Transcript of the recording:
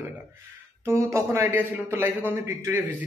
না। তো তখন আইডিয়া ছিল। তো লাইফে কোনোদিন ভিক্টোরিয়া ভিজিট।